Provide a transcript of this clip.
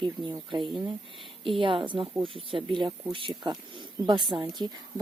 Півдні України. І я знаходжуся біля кущика Басанті.